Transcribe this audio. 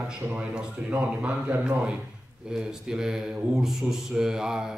Piacciono ai nostri nonni, ma anche a noi, stile Ursus,